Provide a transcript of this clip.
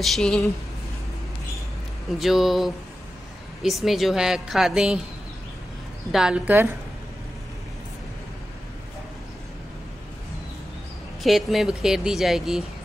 Machine जो इसमें जो है खादें डालकर खेत में बिखेर दी जाएगी।